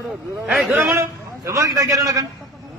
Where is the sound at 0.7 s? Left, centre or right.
Right.